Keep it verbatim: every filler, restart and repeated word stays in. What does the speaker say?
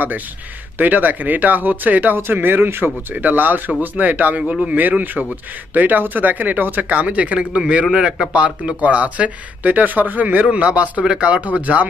বাংলাদেশ। তো এটা দেখেন, এটা হচ্ছে এটা হচ্ছে মেরুন সবুজ, এটা লাল সবুজ না, এটা আমি বলবো মেরুন সবুজ। তো এটা হচ্ছে দেখেন, এটা হচ্ছে কামিজ, এখানে কিন্তু মেরুনের একটা পার কিন্তু করা আছে। তো এটা সরাসরি মেরুন না, বাস্তবে এটা কালারটা হবে জাম।